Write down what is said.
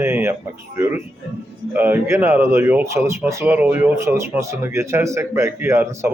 Yayın yapmak istiyoruz. Gene arada yol çalışması var. O yol çalışmasını geçersek belki yarın sabah.